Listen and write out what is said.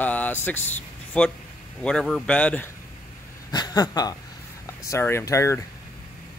6 foot whatever bed. Sorry, I'm tired.